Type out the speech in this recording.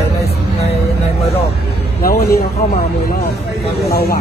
ในมวยรอบ แล้ววันนี้เราเข้ามามวยรอบเราหวัง